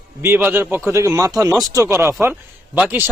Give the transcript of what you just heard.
বিয়ে বাজারের পক্ষ থেকে মাথা নষ্ট করা অফার। বাকি।